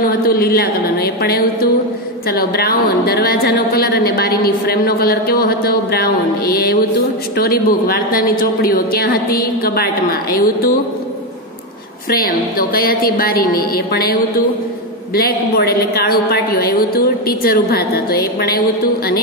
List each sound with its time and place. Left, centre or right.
0.0 s a woman's voice: left
12.1 s a woman's voice: left